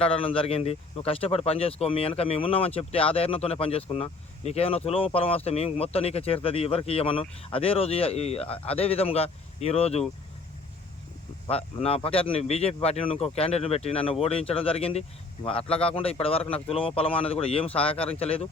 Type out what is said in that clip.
మాట్లాడడం జరిగింది. నువ్వు కష్టపడి పని చేసుకో, మీ వెనక మేము ఉన్నామని చెప్తే ఆ ధైర్యంతోనే పని చేసుకున్నా. నీకేమైనా తులమ పొలం వస్తే మేము మొత్తం నీకే చేరుతుంది, ఎవరికి ఇయ్యమను. అదే రోజు అదే విధంగా ఈరోజు నా పార్టీని బీజేపీ పార్టీ నుండి ఇంకో క్యాండిడేట్ని పెట్టి నన్ను ఓడించడం జరిగింది. అట్లా కాకుండా ఇప్పటివరకు నాకు తులమ పొలం అనేది కూడా ఏం సహకరించలేదు.